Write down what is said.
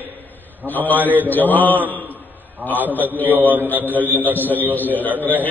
हमारे जवान आतंकियों और नक्सलियों से लड़ रहे।